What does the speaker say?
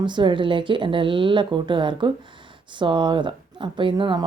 വേൾഡിലേക്ക് എന്റെ എല്ലാ കൂട്ടുകാർക്കും സ്വാഗതം. അപ്പോൾ ഇന്ന് നമ്മൾ